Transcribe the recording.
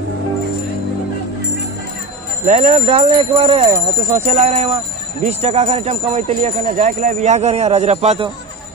ले ले डालने एक बार है तो सोचे लग रहे हैं वहाँ 20 टका का आइटम कमाते लिए खाना जाए के लिए बियाह कर यहाँ रजरप्पा तो।